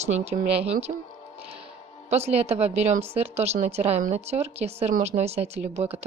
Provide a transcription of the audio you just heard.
Мягеньким. После этого берем сыр, тоже натираем на терке. Сыр можно взять любой, который